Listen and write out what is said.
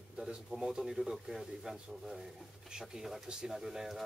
Dat is een promotor, die doet ook de events voor Shakira, Christina Aguilera.